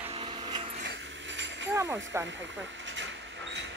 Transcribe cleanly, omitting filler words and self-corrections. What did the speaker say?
You're almost gone, Piper.